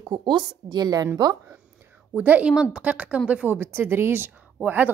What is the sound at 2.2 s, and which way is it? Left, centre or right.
Speech, right.